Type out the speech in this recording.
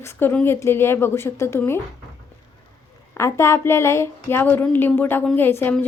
Mix करून घेतलेली आहे, बघू शकता तुम्ही. आता आपल्याला यावरून लिंबू टाकून घ्यायचं आहे, म्हणजे.